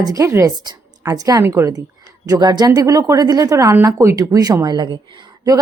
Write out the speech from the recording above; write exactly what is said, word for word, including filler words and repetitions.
আজকে রেস্ট, আজকে আমি করে দিই। জোগাড়জান্তিগুলো করে দিলে তো রান্না কইটুকুই সময় লাগে। জোগাড়।